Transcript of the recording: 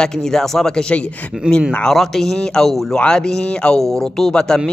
لكن إذا أصابك شيء من عرقه أو لعابه أو رطوبة.